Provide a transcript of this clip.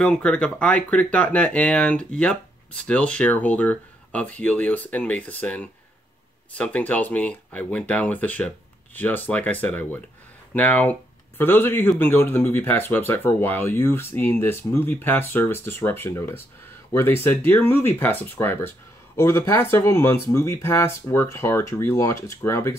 Film critic of iCritic.net, and yep, still shareholder of Helios and Matheson. Something tells me I went down with the ship, just like I said I would. Now, for those of you who've been going to the MoviePass website for a while, you've seen this MoviePass service disruption notice, where they said, "Dear MoviePass subscribers, over the past several months, MoviePass worked hard to relaunch its groundbreaking